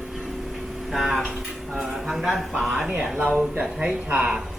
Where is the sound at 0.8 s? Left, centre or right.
Centre.